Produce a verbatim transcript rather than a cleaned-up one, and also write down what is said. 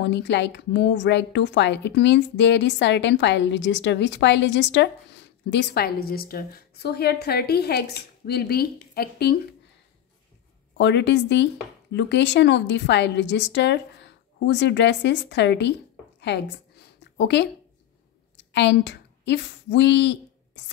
Like move reg to file. It means there is certain file register. Which file register? This file register. So here thirty hex will be acting, or it is the location of the file register whose address is thirty hex. Okay, and if we